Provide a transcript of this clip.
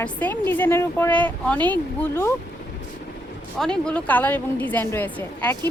আর same ডিজাইনের উপরে অনেকগুলো অনেকগুলো কালার এবং ডিজাইন রয়েছে। একই।